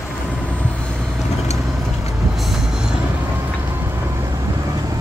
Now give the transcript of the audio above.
(no speech)